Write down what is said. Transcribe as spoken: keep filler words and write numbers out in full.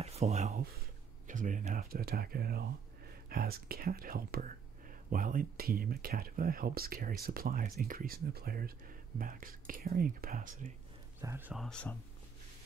At full health, because we didn't have to attack it at all, has Cat Helper. While in team, Cattiva helps carry supplies, increasing the player's max carrying capacity. That is awesome.